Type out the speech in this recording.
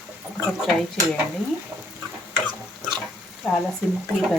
ఒకసారి ట్రై చేయండి. చాలా సింపుల్.